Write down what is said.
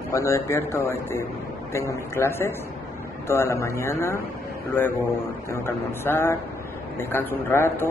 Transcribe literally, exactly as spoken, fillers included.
Cuando despierto, este, tengo mis clases toda la mañana, luego tengo que almorzar, descanso un rato.